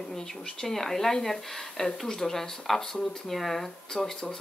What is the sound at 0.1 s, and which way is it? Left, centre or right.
Speech, centre.